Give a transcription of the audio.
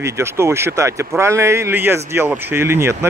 Видео, что вы считаете, правильно ли я сделал вообще или нет?